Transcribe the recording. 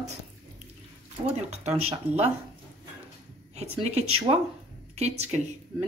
وغادي نقطعو ان شاء الله، حيت ملي كيتشوى كيتكل.